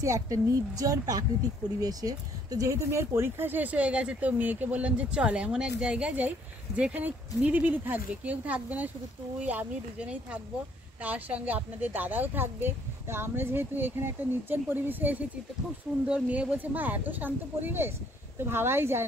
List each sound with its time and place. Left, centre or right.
0.0 s a woman's voice: right